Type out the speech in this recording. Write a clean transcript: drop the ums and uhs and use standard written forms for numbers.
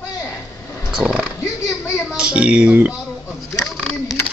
Cool. You give me and my buddies a Cute. bottle of Go In Heat.